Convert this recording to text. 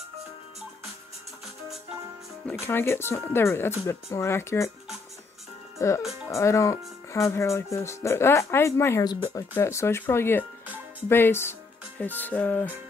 Like, can I get some? There, that's a bit more accurate. I don't have hair like this. My hair's a bit like that, so I should probably get base. It's,